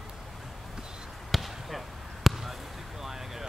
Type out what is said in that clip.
You took your line, I got.